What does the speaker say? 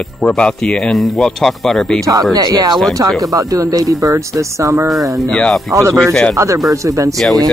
We're about the end. We'll talk about our baby birds next time, we'll talk about doing baby birds this summer and all the birds, other birds we've been seeing. Yeah, we've